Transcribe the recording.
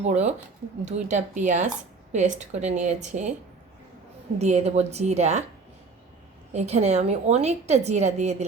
বড় দুইটা পেঁয়াজ পেস্ট করে নিয়েছি। দিয়ে দেবো জিরা। এখানে আমি অনেকটা জিরা দিয়ে দিলাম।